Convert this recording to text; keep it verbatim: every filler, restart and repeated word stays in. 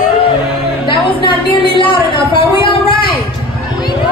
That was not nearly loud enough. Are we all right?